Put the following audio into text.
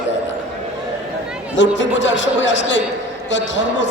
দেয় না। মূর্তি পূজার সময় আসলে ধর্ম।